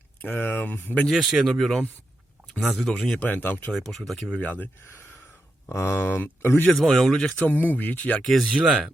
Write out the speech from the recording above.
Będzie jeszcze jedno biuro. Nazwy dobrze nie pamiętam, wczoraj poszły takie wywiady. Ludzie dzwonią, ludzie chcą mówić, jak jest źle.